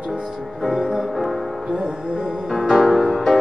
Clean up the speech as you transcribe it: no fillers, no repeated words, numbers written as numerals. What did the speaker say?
Just to play the game.